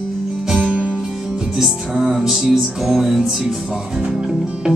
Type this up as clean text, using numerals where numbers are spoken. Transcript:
But this time she was going too far.